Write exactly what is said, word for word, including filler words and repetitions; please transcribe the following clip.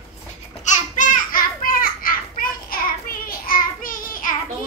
Apple, apple, apple, apple, apple, apple.